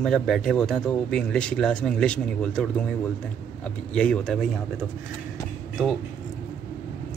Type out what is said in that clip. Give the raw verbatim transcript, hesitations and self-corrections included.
में जब बैठे हुए होते हैं तो वो भी इंग्लिश की क्लास में इंग्लिश में नहीं बोलते, उर्दू में ही बोलते हैं। अब यही होता है भाई यहाँ पे। तो तो।